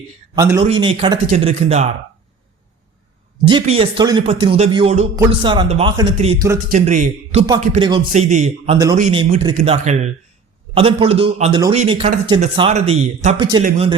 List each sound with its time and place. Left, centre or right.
0.3 s a man's voice: centre
3.4 s speech: centre